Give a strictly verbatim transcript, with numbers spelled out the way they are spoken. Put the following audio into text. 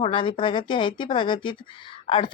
होणारी प्रगती आहे ती प्रगतीत अडथळा.